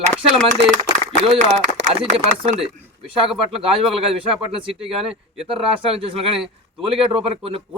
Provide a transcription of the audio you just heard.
లక్షల మంది ఈరోజు హర్షించే పరిస్థితి ఉంది. విశాఖపట్నం గాజువాకలు కాదు, విశాఖపట్నం సిటీ కానీ ఇతర రాష్ట్రాలను చూసినా కానీ టోల్గేట్ రూపాయలు కొన్ని.